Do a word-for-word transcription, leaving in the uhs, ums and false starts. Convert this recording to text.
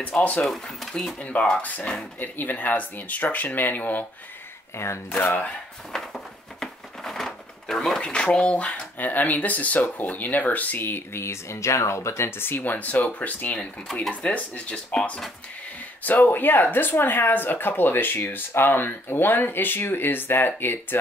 It's also complete in box, and it even has the instruction manual and uh, the remote control. I mean, this is so cool. You never see these in general, but then to see one so pristine and complete as this is just awesome. So yeah, this one has a couple of issues. Um, one issue is that it